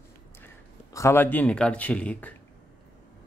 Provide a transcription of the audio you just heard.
Холодильник Арчелик.